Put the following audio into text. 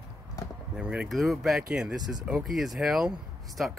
And then we're gonna glue it back in. This is oaky as hell stock.